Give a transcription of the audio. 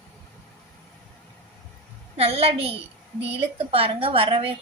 நல்லா இப்படி இழுத்து பாருங்க, வரவே.